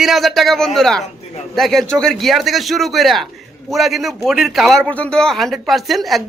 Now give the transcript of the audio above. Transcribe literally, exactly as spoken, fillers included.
তিন হাজার টাকা বন্ধুরা। দেখেন চোখের গিয়ার থেকে শুরু করে পুরা কিন্তু বডির কালার পর্যন্ত হান্ড্রেড পার্সেন্ট।